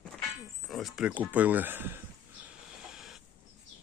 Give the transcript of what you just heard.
Ось прикупили.